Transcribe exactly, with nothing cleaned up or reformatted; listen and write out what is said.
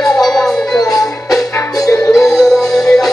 Alabanza, que tú serás mi.